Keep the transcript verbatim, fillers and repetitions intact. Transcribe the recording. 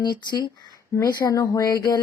নিচ্ছি। মেশানো হয়ে গেলে।